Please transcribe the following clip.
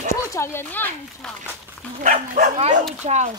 Chucha, viene ay, muchacho. Ay, muchacho.